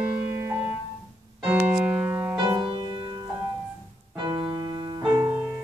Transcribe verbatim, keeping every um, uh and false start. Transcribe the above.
(no speech)